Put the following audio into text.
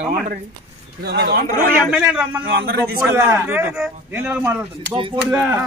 నువ్వు ఎమ్మెల్యే రమ్మని గొప్పోడివా? నేను ఎలా మాట్లాడుతాను? గొప్పోడివా?